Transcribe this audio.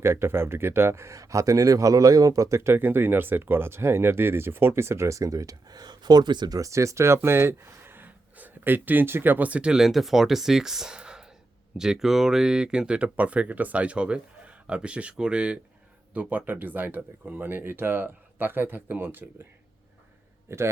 একটা ফ্যাব্রিক, এটা হাতে নিলে ভালো লাগে এবং প্রত্যেকটার কিন্তু ইনার সেট করা আছে। হ্যাঁ, ইনার দিয়ে দিয়েছি। 4 পিসের ড্রেস কিন্তু এটা, 4 পিসের ড্রেস। চেস্টে আপনি 80 ইঞ্চি ক্যাপাসিটি, লেন্থে 46, যে কেউরই কিন্তু এটা পারফেক্ট একটা সাইজ হবে। আর বিশেষ করে দোপাট্টার ডিজাইনটা দেখুন, মানে এটা তাকায় থাকতে মন চাইবে এটা।